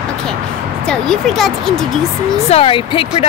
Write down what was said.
Okay, so you forgot to introduce me. Sorry, Pig Productions.